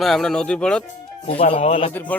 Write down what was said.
আমরা নদীর পাড়ত। নদীর পাড়।